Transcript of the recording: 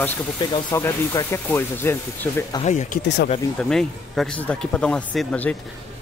Acho que eu vou pegar um salgadinho, qualquer coisa, gente. Deixa eu ver. Ai, aqui tem salgadinho também. Pior que isso daqui pra dar uma sede na gente.